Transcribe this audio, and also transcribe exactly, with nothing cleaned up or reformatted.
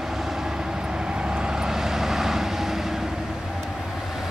(no speech)